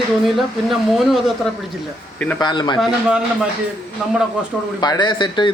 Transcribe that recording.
തോന്നിയില്ല. പിന്നെ മോനും അത് അത്ര പിടിച്ചില്ല. പിന്നെ പാനൽ മാറ്റി. പാനൽ മാറ്റി നമ്മുടെ കോസ്റ്റോട് കൂടി. പഴയ സെറ്റ്.